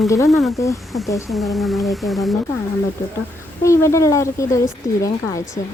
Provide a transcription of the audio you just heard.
എങ്കിലും നമുക്ക് അത്യാവശ്യം കുരങ്ങന്മാരെയൊക്കെ ഇവിടെ നിന്ന് കാണാൻ പറ്റും കേട്ടോ. അപ്പോൾ ഇവിടെ ഉള്ളവർക്ക് ഇതൊരു സ്ഥിരം കാഴ്ചയാണ്.